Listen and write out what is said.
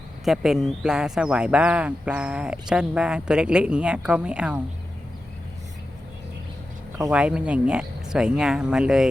จะเป็นปลาสวายบ้าง ปลาช่อนบ้างตัวเล็กๆอย่างเงี้ยเขาไม่เอา เขาไว้มันอย่างเงี้ย สวยงามมาเลย